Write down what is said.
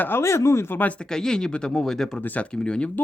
Але, ну, інформація така є, нібито мова йде про десятки мільйонів.